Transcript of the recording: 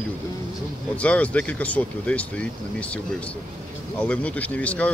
Люди. От зараз декілька сот людей стоїть на місці вбивства. Але внутрішні війська.